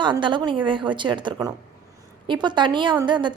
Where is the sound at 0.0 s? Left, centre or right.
Centre.